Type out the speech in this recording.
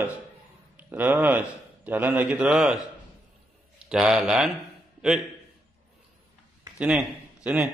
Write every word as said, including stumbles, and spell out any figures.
Terus, jalan lagi terus. Jalan. Eh. Sini, sini.